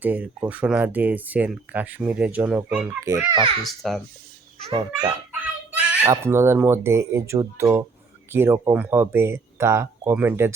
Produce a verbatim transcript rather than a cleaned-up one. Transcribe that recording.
ঘোষণা দিয়েছেন কাশ্মীরের জনগণকে পাকিস্তান সরকার। আপনাদের মধ্যে এ যুদ্ধ কীরকম হবে তা কমেন্টে।